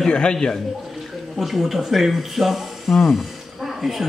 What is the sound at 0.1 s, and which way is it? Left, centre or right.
Speech, left.